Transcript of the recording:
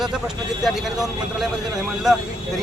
प्रश्न जर त्या ठिकाणी जाऊन मंत्रालयामध्ये जर नाही मांडला तरी.